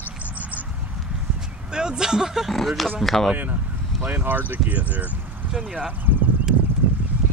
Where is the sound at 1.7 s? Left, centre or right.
Centre.